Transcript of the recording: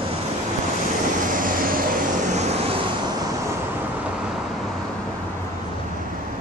(no speech)